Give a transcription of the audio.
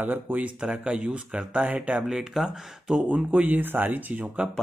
अगर कोई इस तरह का यूज़ करता है टैबलेट का तो उनको ये सारी चीज़ों का।